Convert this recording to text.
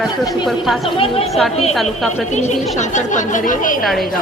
Maharashtra superfast न्यूजसाठी तालुका प्रतिनिधी शंकर पंधरे, राळेगाव.